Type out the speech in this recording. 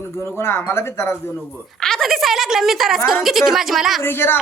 घेऊ नको ना, आम्हाला बी त्रास देऊ नको. आता दिसायला लागलं मी त्रास करून घेते ती माझी मला. पोरीच्या.